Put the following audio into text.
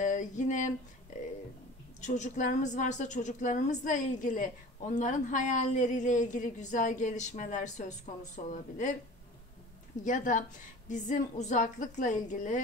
Yine çocuklarımız varsa çocuklarımızla ilgili, onların hayalleriyle ilgili güzel gelişmeler söz konusu olabilir. Ya da bizim uzaklıkla ilgili.